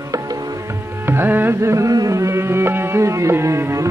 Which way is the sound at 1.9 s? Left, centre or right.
Right.